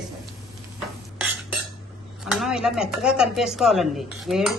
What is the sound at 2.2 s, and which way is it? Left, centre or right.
Speech, centre.